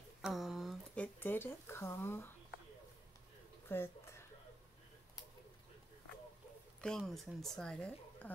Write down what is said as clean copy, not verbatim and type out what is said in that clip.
It did come with things inside it.